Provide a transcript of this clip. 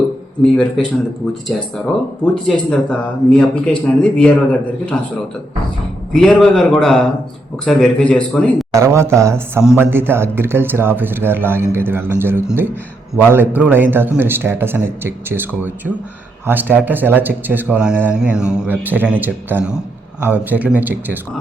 మీ verification అనేది పూర్తి చేస్తారో, పూర్తి చేసిన తర్వాత మీ అప్లికేషన్ అనేది విఆర్ఓ గారి దగ్గరికి ట్రాన్స్ఫర్ అవుతుంది. విఆర్ఓ గారు కూడా ఒకసారి వెరిఫై చేసుకొని తర్వాత సంబంధిత అగ్రికల్చర్ ఆఫీసర్ గారి లాగిన్కి అయితే వెళ్ళడం జరుగుతుంది. వాళ్ళు అప్రూవల్ అయిన తర్వాత మీరు స్టేటస్ అనేది చెక్ చేసుకోవచ్చు. ఆ స్టేటస్ ఎలా చెక్ చేసుకోవాలనే దానికి నేను వెబ్సైట్ అనేది చెప్తాను. ఆ వెబ్సైట్లో మీరు చెక్ చేసుకో.